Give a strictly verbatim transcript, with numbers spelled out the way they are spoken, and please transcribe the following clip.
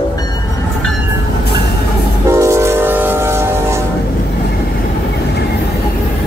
(no speech)